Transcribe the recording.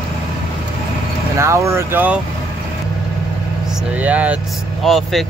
An hour ago. So yeah, it's all fixed.